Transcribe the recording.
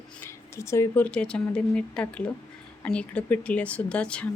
तर चवीपुरते याच्यामध्ये मीठ टाकलं आणि इकडं पिठलेसुद्धा छान.